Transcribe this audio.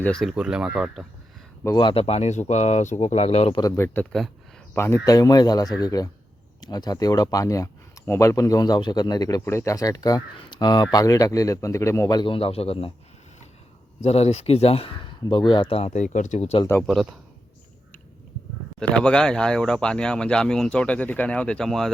असतील कुर्ले माका वाटतं. बघू आता पाणी सुकोक लागल्यावर परत भेटतात का. पाणी तळमय झाला सगळीकडे. अच्छा, तेवढं पाणी आहे. मोबाईल पण घेऊन जाऊ शकत नाही तिकडे पुढे. त्या साईड का पागडी टाकलेली आहेत, पण तिकडे मोबाईल घेऊन जाऊ शकत नाही. जरा रिस्की जा. बघूया आता. आता इकडची उचलताव परत. तर ह्या बघा, ह्या एवढा पाणी आहे, म्हणजे आम्ही उंचवट्याच्या ठिकाणी आहोत, त्याच्यामुळे.